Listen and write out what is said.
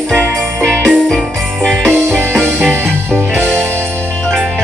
(no speech)